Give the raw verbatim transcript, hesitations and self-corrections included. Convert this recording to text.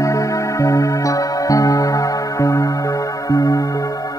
(no speech)